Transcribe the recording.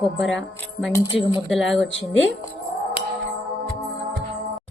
కొబ్బరి మంచిగా ముద్దలాగా వచ్చింది.